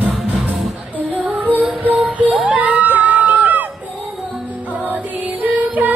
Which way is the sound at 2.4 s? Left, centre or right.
Right.